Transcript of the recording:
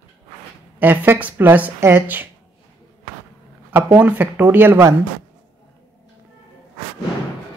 Fx plus h upon factorial 1।